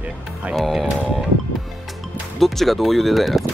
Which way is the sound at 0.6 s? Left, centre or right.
Centre.